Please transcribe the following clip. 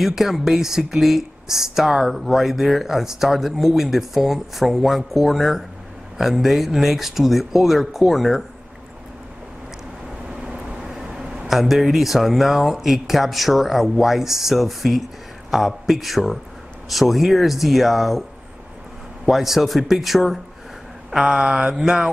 You can basically start right there and start moving the phone from one corner and then next to the other corner, and there it is. And now it captured a wide selfie picture. So here's the wide selfie picture. Now